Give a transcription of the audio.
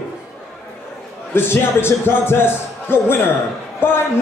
This championship contest, your winner by